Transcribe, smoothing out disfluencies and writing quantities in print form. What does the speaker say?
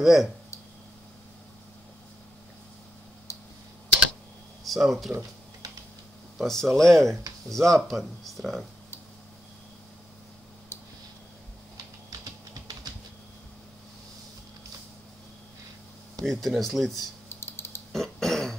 V. Samo trenutak. Pa sa leve, zapadne strane. Vidite na slici.